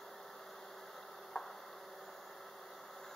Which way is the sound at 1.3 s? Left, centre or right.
Left.